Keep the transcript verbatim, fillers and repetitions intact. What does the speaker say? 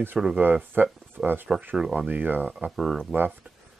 Sort of a F E T uh, structure on the uh, upper left.